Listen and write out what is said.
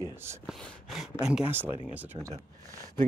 Is. And gaslighting, as it turns out.